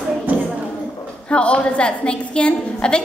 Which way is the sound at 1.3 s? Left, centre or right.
Centre.